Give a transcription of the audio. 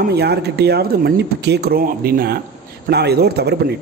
யாருக்கிட்டையாவது மன்னிப்பு கேட்குறோம் அப்படின்னா, இப்போ நான் ஏதோ ஒரு தவறு பண்ணிட்டோம்.